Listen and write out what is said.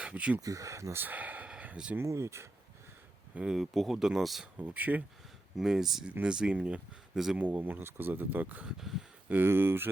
Бджілки у нас зимують. Погода у нас взагалі не зимня, не зимова, можна сказати так. Вже.